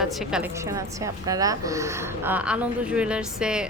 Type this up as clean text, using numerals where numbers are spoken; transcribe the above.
আছে, কালেকশন আছে। আপনারা আনন্দ জুয়েলার্সে।